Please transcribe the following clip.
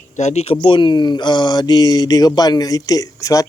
Jadi kebun di reban itik.